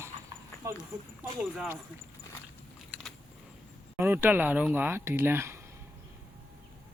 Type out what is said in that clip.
မောက်မောက်ကုန်စား ကျွန်တော်တို့တက်လာတော့ကဒီလမ်း။